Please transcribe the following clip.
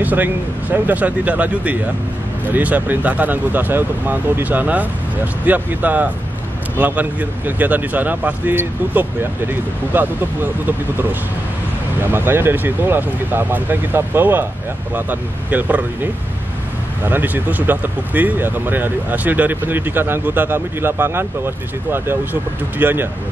Sering saya tidak lanjuti ya. Jadi saya perintahkan anggota saya untuk memantau di sana ya, setiap kita melakukan kegiatan di sana pasti tutup ya. Jadi gitu, buka tutup, buka tutup itu terus. Ya makanya dari situ langsung kita amankan, kita bawa ya peralatan gelper ini. Karena di situ sudah terbukti ya kemarin hasil dari penyelidikan anggota kami di lapangan bahwa di situ ada unsur perjudiannya.